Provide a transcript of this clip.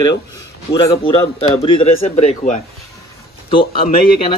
रहे हो पूरा का पूरा बुरी तरह से ब्रेक हुआ है। तो अब मैं ये कहना